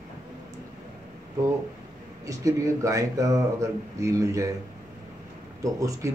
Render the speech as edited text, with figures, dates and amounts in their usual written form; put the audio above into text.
तो इसके लिए गाय का अगर घी मिल जाए तो उसकी।